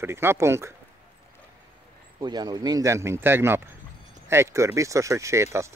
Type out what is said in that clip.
Második napunk. Ugyanúgy mindent, mint tegnap. Egy kör biztos, hogy séta.